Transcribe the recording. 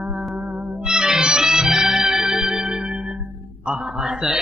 අහස.